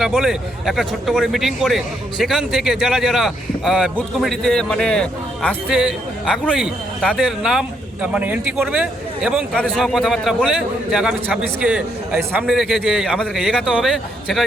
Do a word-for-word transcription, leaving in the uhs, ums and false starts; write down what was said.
বলে একটা ছোট্ট করে মিটিং করে সেখান থেকে যারা যারা আহ, বুথ কমিটিতে মানে আসতে আগ্রহী তাদের নাম আহ, মানে এন্ট্রি করবে এবং তাদের সঙ্গে কথাবার্তা বলে যে আগামী ছাব্বিশকে সামনে রেখে যে আমাদেরকে এগাতে হবে সেটা।